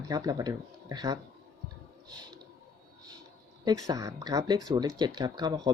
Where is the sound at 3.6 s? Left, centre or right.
Centre.